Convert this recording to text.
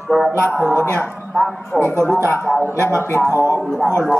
ลาดโพเนี่ย มีคนรู้จักและมาปิดทองหลวงพ่อรวย